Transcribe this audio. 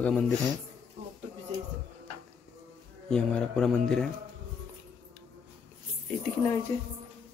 का मंदिर है। ये हमारा पूरा मंदिर है।